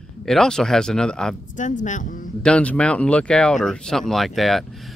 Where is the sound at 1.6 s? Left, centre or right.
Left.